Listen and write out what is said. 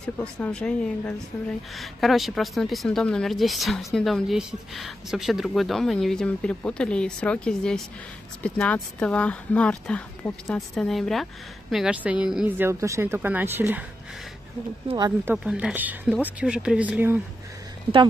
Теплоснабжение, газоснабжение. Короче, просто написано дом номер 10, у нас не дом 10. У нас вообще другой дом, они, видимо, перепутали. И сроки здесь с 15 марта по 15 ноября. Мне кажется, они не сделали, потому что они только начали. Ну ладно, топаем дальше. Доски уже привезли. Там.